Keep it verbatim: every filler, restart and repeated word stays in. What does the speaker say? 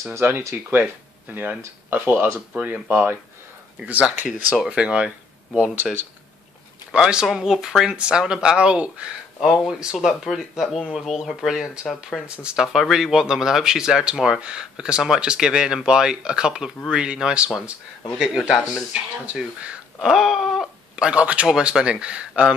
And it's only two quid in the end. I thought that was a brilliant buy. Exactly the sort of thing I wanted. But I saw more prints out and about. Oh, I saw that brilliant, that woman with all her brilliant uh, prints and stuff. I really want them, and I hope she's there tomorrow, because I might just give in and buy a couple of really nice ones, and we'll get your dad the military tattoo. Oh, I got to control my spending. Um,